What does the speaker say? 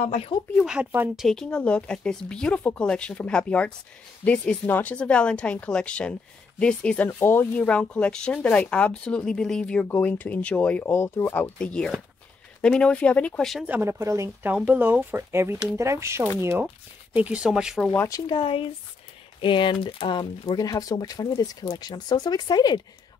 I hope you had fun taking a look at this beautiful collection from Happeharts. This is not just a Valentine collection. This is an all year round collection that I absolutely believe you're going to enjoy all throughout the year. Let me know if you have any questions. I'm going to put a link down below for everything that I've shown you. Thank you so much for watching, guys. And we're going to have so much fun with this collection. I'm so, so excited.